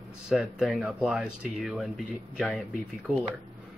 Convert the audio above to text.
Said thing applies to you and Giant Beefy Cooler.